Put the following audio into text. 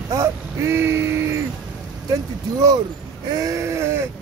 Ah, dente de ouro.